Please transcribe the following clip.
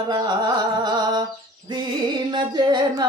దీన జన.